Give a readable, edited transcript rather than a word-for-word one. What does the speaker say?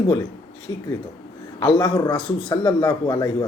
বলে স্বীকৃত। আল্লাহর রাসূল সাল্লাল্লাহু আলাইহি।